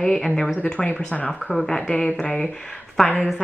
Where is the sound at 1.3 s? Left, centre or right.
Centre.